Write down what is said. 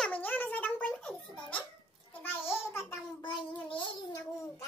Amanhã nós vai dar um banho nele, se der, né? Levar ele pra dar um banhinho nele em algum lugar.